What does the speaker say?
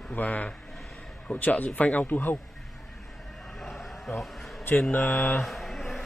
Và hỗ trợ giữ phanh auto hold. Đó. Trên.